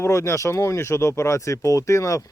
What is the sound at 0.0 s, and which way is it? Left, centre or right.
Speech, left.